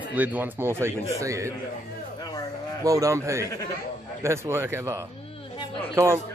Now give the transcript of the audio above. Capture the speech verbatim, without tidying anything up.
Lid once more so you can see it. Well done, Pete. Best work ever. Come on.